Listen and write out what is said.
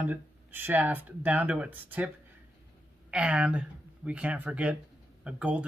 Shaft down to its tip, and we can't forget a golden.